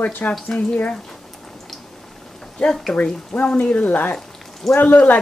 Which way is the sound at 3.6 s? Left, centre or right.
Left.